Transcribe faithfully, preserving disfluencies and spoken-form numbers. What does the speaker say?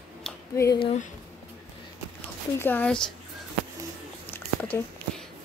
Video. Hope you guys. But then.